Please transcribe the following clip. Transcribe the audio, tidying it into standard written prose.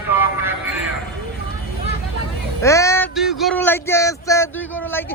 এ দুই গরু লাগিয়ে এসছে, দুই গরু লাগিয়ে।